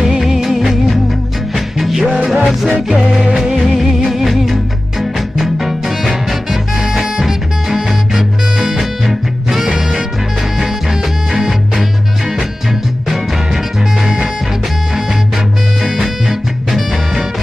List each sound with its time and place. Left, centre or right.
0.2 s music: centre
2.0 s music: centre
3.2 s music of bollywood: centre
4.1 s music: centre
5.4 s swing music: centre
9.8 s music: centre
14.0 s music: centre
15.8 s music: centre